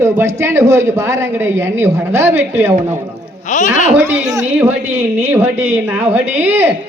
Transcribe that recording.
Bus stand ಹೋಗಿ bar ಅಂಗಡಿ ಎಣ್ಣೆ ಹೊಡೆದ ಬಿಟ್ವಿ ಅವನವನು. ನಾ ಹೊಡಿ, ನೀ ಹೊಡಿ, ನೀ ಹೊಡಿ, ನಾ ಹೊಡಿ.